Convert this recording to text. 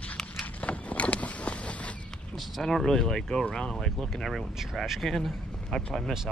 Since I don't really like go around and like look in everyone's trash can, I probably miss out.